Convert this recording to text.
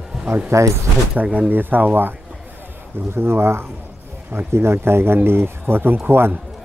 เอาใจใส่กันดี ชาววัด รู้สึกว่าเอาจิตเอาใจกันดีพอสมควร